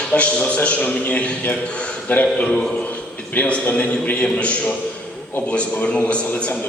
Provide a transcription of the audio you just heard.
Перше за все, що мені як директору підприємства нині приємно, що область повернулася лицем до